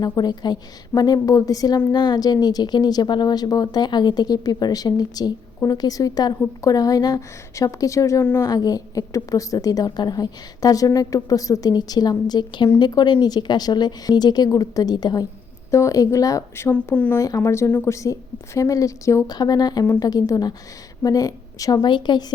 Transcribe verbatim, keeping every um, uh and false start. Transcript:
করে খাই। মানে বলতেছিলাম না যে নিজেকে নিজে ভালোবাসবো, তাই আগে থেকেই প্রিপারেশন নিচ্ছি। কোনো কিছুই তার হুট করে হয় না, সব কিছুর জন্য আগে একটু প্রস্তুতি দরকার হয়। তার জন্য একটু প্রস্তুতি নিচ্ছিলাম যে কেমনে করে নিজেকে আসলে নিজেকে গুরুত্ব দিতে হয়। তো এগুলা সম্পূর্ণই আমার জন্য করছি, ফ্যামিলির কেউ খাবে না এমনটা কিন্তু না, মানে সবাই খাইছে।